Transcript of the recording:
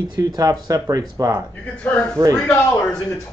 Two top set break spot. You can turn $3 into